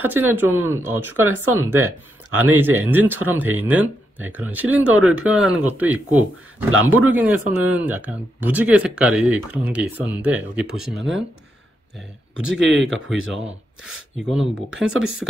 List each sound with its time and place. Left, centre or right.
0.0 s speech: centre
6.7 s speech: right
7.1 s speech: centre
12.4 s speech: centre
14.1 s speech: centre